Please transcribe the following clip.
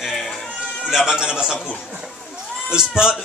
Kulabancane abasakhula. As part